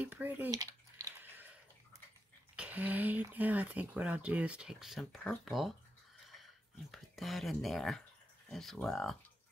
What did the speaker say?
Pretty. Okay, now I think what I'll do is take some purple and put that in there as well.